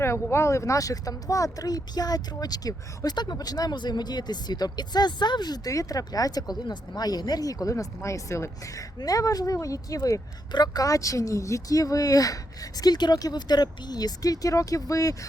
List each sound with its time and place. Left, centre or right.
0.0 s speech: left
10.5 s speech: left